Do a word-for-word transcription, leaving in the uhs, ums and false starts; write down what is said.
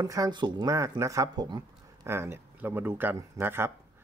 ค่อนข้างสูงมากนะครับผมอ่าเนี่ยเรามาดูกันนะครับ